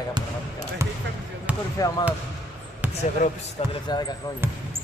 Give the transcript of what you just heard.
Πραγματικά. Η κορυφαία ομάδα της Ευρώπης τα τελευταία 10 χρόνια.